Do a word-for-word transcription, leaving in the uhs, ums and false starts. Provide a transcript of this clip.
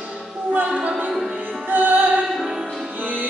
Welcoming in the new year.